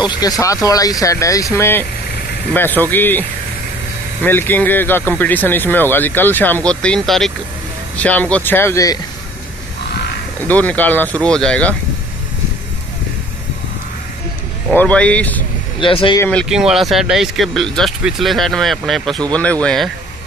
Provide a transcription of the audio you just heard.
उसके साथ वाला ही शेड है, इसमें भैंसों की मिल्किंग का कंपटीशन इसमें होगा जी। कल शाम को 3 तारीख शाम को 6 बजे दूध निकालना शुरू हो जाएगा। और भाई जैसे ये मिल्किंग वाला शेड है, इसके जस्ट पिछले साइड में अपने पशु बंधे हुए हैं।